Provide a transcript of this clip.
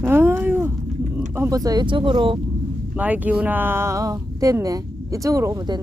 아유, 한번 보자. 이쪽으로 마이 기운아. 됐네. 이쪽으로 오면 됐네.